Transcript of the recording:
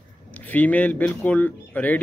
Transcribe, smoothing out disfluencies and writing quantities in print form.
Female बिल्कुल ready.